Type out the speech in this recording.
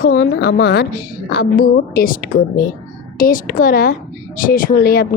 এখন আমার আব্বু টেস্ট করবে। টেস্ট করা শেষ হলে।